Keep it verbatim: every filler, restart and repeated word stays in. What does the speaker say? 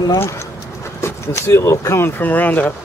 No, you can see a little coming from around that.